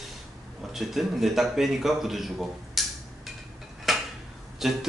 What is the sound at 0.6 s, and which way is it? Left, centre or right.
Speech, centre.